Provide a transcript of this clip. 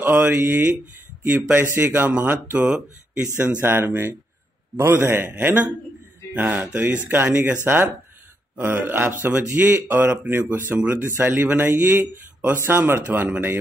और ये कि पैसे का महत्व इस संसार में बहुत है, है ना? हाँ, तो इस कहानी का सार आप समझिए और अपने को समृद्धशाली बनाइए और सामर्थ्यवान बनाइए।